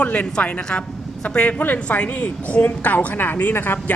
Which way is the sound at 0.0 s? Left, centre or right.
Left.